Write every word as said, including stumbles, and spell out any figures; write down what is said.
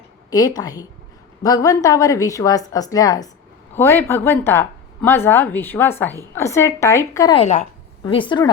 येत आहे. भगवंतावर विश्वास असल्यास "होय भगवंता, माझा विश्वास आहे" असे टाईप करायला विसरू नका.